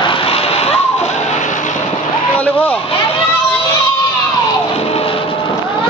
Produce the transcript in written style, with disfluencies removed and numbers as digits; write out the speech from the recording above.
Ko.